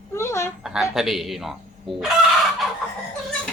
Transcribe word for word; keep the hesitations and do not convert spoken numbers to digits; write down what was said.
นี่ไง อาหารทะเลพี่น้องปู